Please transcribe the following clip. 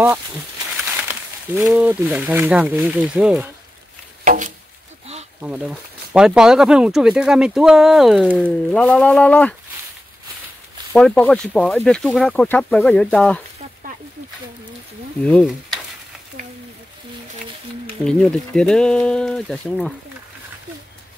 Ừ, tình trạng căng căng cái xưa. Mà đâu. Bỏ bỏ cái phần chú về cái mình tua. La la la la la. Bỏ bỏ cái chỉ bỏ, ít biết chú cái khâu chắp lại cái gì cho. Ừ. Nhiều thì tiền đó, chả xong rồi.